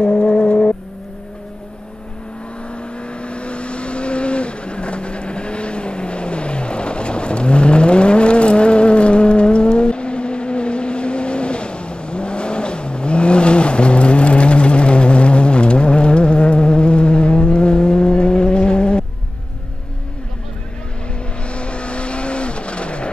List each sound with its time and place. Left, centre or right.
0.0 s vehicle: left
2.7 s vehicle: left
21.5 s vehicle: left